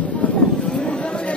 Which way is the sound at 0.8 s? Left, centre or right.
Left.